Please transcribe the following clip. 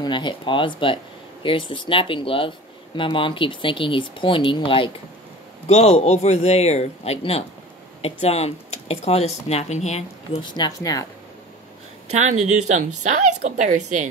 When I hit pause, but here's the snapping glove. My mom keeps thinking he's pointing, like, go over there. Like, no. It's called a snapping hand. You go snap, snap. Time to do some size comparison.